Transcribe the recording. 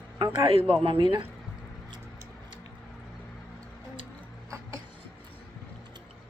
เอาข้าวอีกบอกมามีนะ